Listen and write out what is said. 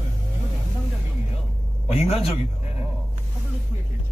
이건 연상작용이에요. 인간적이다. 네네. 파블로프의.